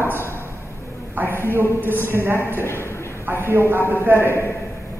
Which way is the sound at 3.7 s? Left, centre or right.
Left.